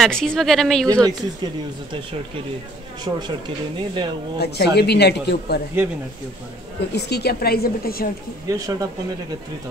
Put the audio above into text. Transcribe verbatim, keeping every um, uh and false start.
Maxis वगैरह में use होता है? मैक्सीज के लिए यूज़ होता है, शर्ट के लिए, शॉर्ट शर्ट के लिए नहीं ले वो। अच्छा, ये भी नेट के ऊपर है। ये भी नेट के ऊपर है। तो इसकी क्या प्राइस है बेटा शर्ट की? ये शर्ट आपको मिलेगा थ्री।